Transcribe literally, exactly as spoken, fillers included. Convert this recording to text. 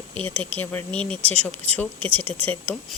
ইয়ে থেকে আবার নিয়ে নিচ্ছে সব কিছু কেচে টেচে একদম।